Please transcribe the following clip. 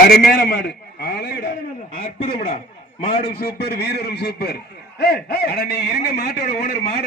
அருமையான மாடு, அழகுடா, அற்புதம்டா. மாடும் சூப்பர், வீரரும் சூப்பர். ஆனா நீ இருங்க, மாட்டோட ஓனர் மாடு.